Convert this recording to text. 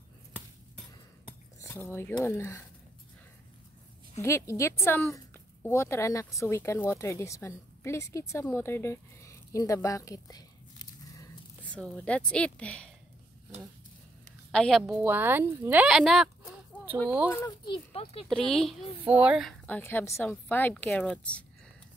So, yun. Get some water, anak, so we can water this one. Please get some water there in the bucket. So, that's it. I have one. Ne, anak. Two, three, four. I have some five carrots.